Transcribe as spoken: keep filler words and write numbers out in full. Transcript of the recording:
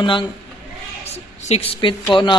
Ng six feet po na.